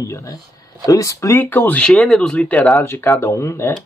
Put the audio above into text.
Né? Então ele explica os gêneros literários de cada um, né?